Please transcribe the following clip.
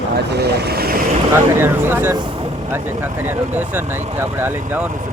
આ છે ખાખરિયાનું સ્ટેશન, આ છે ખાખરિયાનું સ્ટેશન. અહીંથી આપણે હાલીને જવાનું છે.